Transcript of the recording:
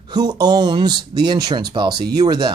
Who owns the insurance policy, you or them?